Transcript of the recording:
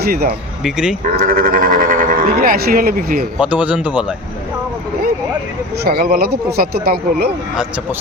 দাম। বিক্রি? বিক্রি 80 হলে বিক্রি হবে। কত পর্যন্ত বলায়? সকালবেলা তো 75 দাম করলো। আচ্ছা।